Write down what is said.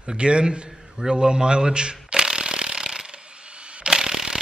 Again, real low mileage.